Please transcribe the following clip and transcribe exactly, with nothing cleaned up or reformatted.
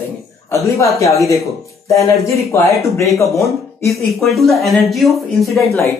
अगली बात क्या आ गई देखो, the energy required to break a bond is equal to the energy of incident light.